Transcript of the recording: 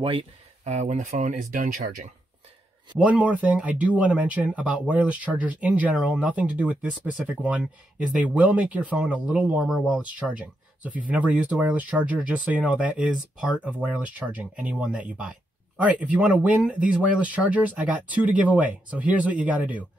White when the phone is done charging. One more thing I do want to mention about wireless chargers in general, nothing to do with this specific one, is they will make your phone a little warmer while it's charging. So if you've never used a wireless charger, just so you know, that is part of wireless charging, any one that you buy. All right, if you want to win these wireless chargers, I got two to give away. So here's what you got to do.